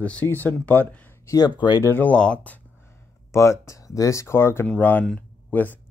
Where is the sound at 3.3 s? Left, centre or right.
Left.